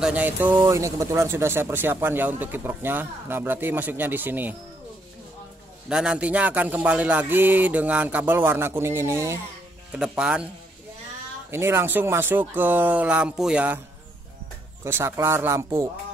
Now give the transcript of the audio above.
Contohnya itu, ini kebetulan sudah saya persiapkan ya untuk kiproknya. Nah, berarti masuknya di sini. Dan nantinya akan kembali lagi dengan kabel warna kuning ini ke depan. Ini langsung masuk ke lampu ya, ke saklar lampu.